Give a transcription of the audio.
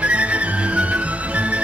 (no speech)